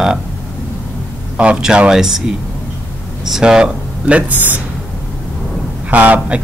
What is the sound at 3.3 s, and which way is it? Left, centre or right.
Speech, centre.